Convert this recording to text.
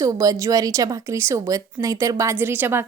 सोबत, ज्वारीच्या भाकरीसोबत, नाहीतर बाजरीच्या.